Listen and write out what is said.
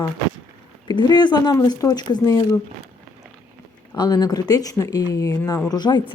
Підгризла нам листочки знизу, але не критично, і на урожай.